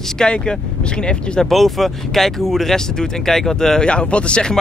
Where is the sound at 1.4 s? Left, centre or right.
Centre.